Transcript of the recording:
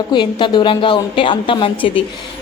ఎంత దూరంగా ఉంటే అంత మంచిది.